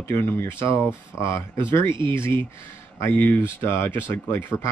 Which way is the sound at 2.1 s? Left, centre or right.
Left.